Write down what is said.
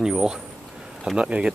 Manual. I'm not going to get